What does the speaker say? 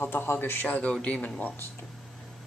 How to hug a shadow demon monster.